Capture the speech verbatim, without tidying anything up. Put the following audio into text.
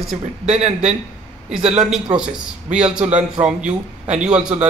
Participate. Then and then is a learning process. We also learn from you and you also learn.